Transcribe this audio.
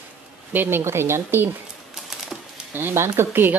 Bên mình có thể nhắn tin. Đấy, bán cực kỳ.